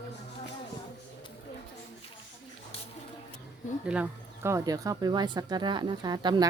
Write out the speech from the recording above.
เดี๋ยวเราก็เดี๋ยวเข้าไปไหว้สักการะนะคะตำหนัก